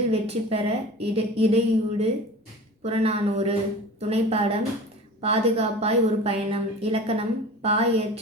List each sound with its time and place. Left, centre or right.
0.1 s a woman's voice: right